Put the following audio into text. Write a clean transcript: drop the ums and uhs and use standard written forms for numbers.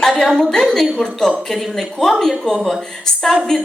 Авіамодельний гурток, керівником якого став.